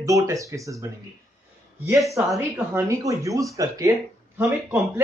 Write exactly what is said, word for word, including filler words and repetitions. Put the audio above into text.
दो test cases बनेंगे। ये सारी कहानी को यूज करके हम एक कॉम्प्लेक्स।